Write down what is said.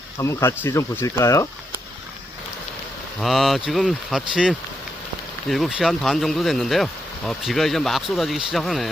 한번 같이 좀 보실까요? 아, 지금 아침 7시 한 반 정도 됐는데요. 비가 이제 막 쏟아지기 시작하네요.